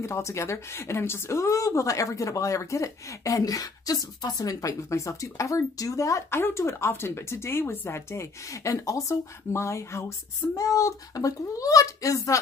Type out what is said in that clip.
It all together, and I'm just, oh, will I ever get it? Will I ever get it? And just fussing and fighting with myself. Do you ever do that? I don't do it often, but today was that day. And also my house smelled. I'm like, what is that?